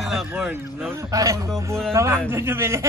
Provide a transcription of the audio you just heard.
Nila corn. No? Tumutubo lang dyan. Tawag doon yung bili.